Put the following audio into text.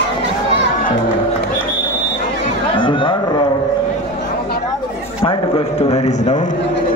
Third round. Point goes to There is down.